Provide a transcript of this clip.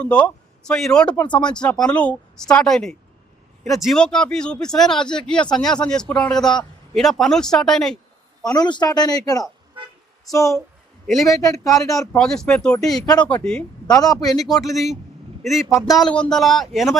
ఉందో, సో ఈ రోడ్డు పనులు సంబంధించిన పనులు స్టార్ట్ అయినాయి. ఇలా జివో కాపీ చూపిస్తేనే రాజకీయ సన్యాసం చేసుకుంటున్నాడు కదా. ఇక్కడ పనులు స్టార్ట్ అయినాయి ఇక్కడ. So elevated corridor projects పేరుతోటి ఇక్కడ ఒకటి దాదాపు ఎన్ని కోట్లు ఇది? ఇది 1480.